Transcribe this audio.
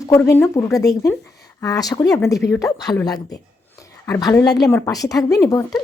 করবেন না, পুরোটা দেখবেন। আশা করি আপনাদের ভিডিওটা ভালো লাগবে। আর ভালো লাগলে আমার পাশে থাকবেন এবং একটা